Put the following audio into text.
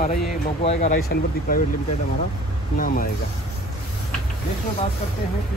हमारा ये लोगो आएगा, राइस अनवर्दी प्राइवेट लिमिटेड हमारा नाम आएगा। नेक्स्ट में बात करते हैं कि।